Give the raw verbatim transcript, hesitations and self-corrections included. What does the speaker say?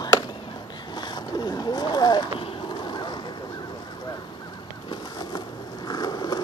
What?